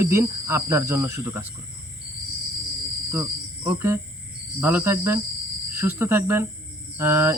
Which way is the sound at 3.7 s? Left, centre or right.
Centre.